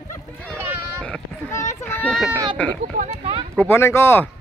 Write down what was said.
Siap. Semangat, semangat. Di kuponnya, Pak. Kupone kok.